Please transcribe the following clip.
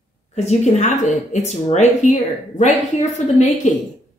Because you can have it. It's right here for the making.